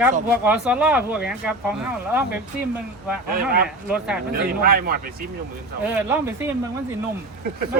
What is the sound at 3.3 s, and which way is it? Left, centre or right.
Speech, right.